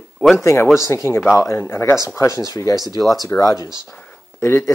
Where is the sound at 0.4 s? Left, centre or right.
Left.